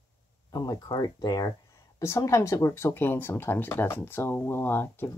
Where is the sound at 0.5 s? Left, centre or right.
Left.